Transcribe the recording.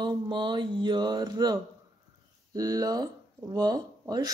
म, य, र, ल, व और।